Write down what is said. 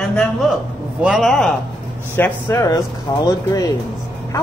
And then look, voila, Chef Sarah's collard greens. How